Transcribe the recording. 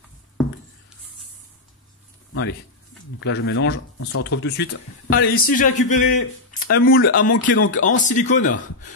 Allez, donc là je mélange, on se retrouve tout de suite. Allez, ici j'ai récupéré un moule à manquer donc en silicone.